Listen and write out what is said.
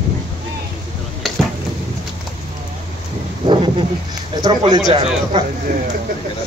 È troppo leggero.